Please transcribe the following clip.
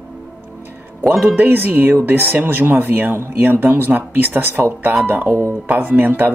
Quando Daisy e eu descemos de um avião e andamos na pista asfaltada ou pavimentada.